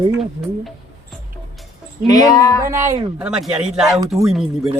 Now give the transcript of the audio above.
એમને બનાવ્યું. અરે મારા ઘેર જ લાવ્યો તું ઈ નહીં બનાવી.